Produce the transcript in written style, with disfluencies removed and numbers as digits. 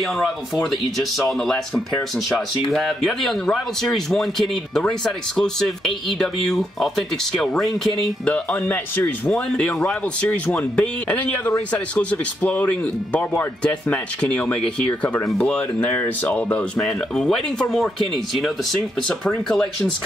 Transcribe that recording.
The Unrivaled 4 that you just saw in the last comparison shot. So you have the Unrivaled Series 1 Kenny, the ringside exclusive AEW Authentic Scale Ring Kenny, the Unmatched Series 1, the Unrivaled Series 1B, and then you have the ringside exclusive Exploding Barbed Wire Deathmatch Kenny Omega here covered in blood, and there's all those, man. Waiting for more Kennys. You know, the Supreme Collection's